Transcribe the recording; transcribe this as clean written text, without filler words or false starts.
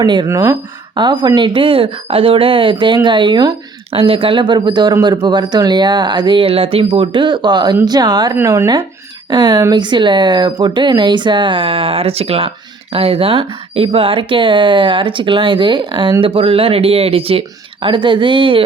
பண்ணிடணும். ஆஃப் பண்ணிவிட்டு அதோட தேங்காயும் அந்த கடலப்பருப்பு துவரம்பருப்பு வறுத்தோம் இல்லையா, அது எல்லாத்தையும் போட்டு கொஞ்சம் ஆறினோடனே மிக்சியில் போட்டு நைஸாக அரைச்சிக்கலாம். அதுதான் இப்போ அரைச்சிக்கலாம். இது அந்த பொருள்லாம் ரெடி ஆகிடுச்சி. அடுத்தது.